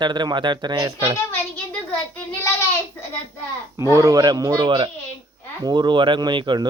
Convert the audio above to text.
ಮಾತಾಡ್ತಾನೆ ಇರ್ತಾಳೆ. ಮನೆಗಿದ್ದು ಗೊತ್ತಿರ್ಲಿಲ್ಲ guys, ಗೊತ್ತಾ? 3:30, 3:30, 3:30ಗೆ ಮನಿಕೊಂಡು.